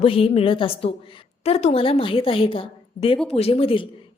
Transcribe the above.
मिळत असतो. तर तुम्हाला माहीत आहे का, देवपूजेमधील